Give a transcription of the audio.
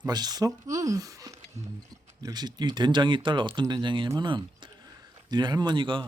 맛있어? 응. 역시 이 된장이 딸 어떤 된장이냐면은 니네 할머니가.